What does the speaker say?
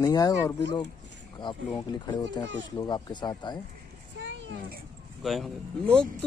नहीं आए और भी लोग आप लोगों के लिए खड़े होते हैं, कुछ लोग आपके साथ आए नहीं गए होंगे लोग तो।